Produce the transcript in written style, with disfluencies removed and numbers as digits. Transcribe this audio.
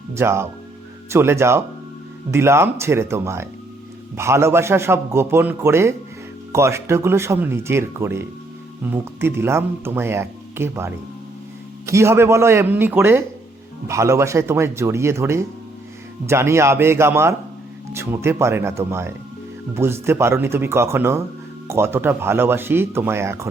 যাও, চলে যাও, দিলাম ছেড়ে তোমায়। ভালোবাসা সব গোপন করে, কষ্টগুলো সব নিজের করে, মুক্তি দিলাম তোমায় এক্কেবারে। কি হবে বলো এমনি করে, ভালোবাসায় তোমায় জড়িয়ে ধরে? জানি আবেগ আমার ছুঁতে পারে না তোমায়, বুঝতে পারোনি তুমি কখনো কতটা ভালোবাসি তোমায় এখন।